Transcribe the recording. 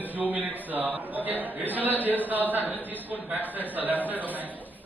Few minutes, okay. Additional chairs కావాలి sir, తీసుకోండి. Back side sir, left side ఉన్నాయి.